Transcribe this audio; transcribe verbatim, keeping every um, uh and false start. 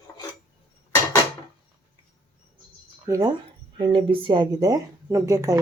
ಈಗ ಎಣ್ಣೆ ಬಿಸಿಯಾಗಿದೆ, ನುಗ್ಗೆಕಾಯಿ.